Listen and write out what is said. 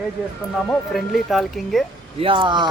చేస్తున్నాము, friendly talking.